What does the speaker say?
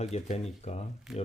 하게 되니까.